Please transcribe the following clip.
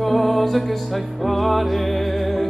Cose che sai fare.